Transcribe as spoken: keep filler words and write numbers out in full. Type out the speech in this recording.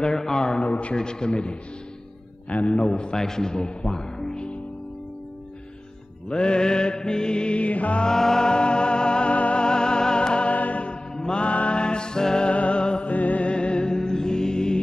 There are no church committees and no fashionable choirs. Let me hide myself in thee.